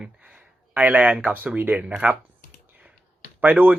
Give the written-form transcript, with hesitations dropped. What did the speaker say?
ไอร์แลนด์กับสวีเดนนะครับ ไปดู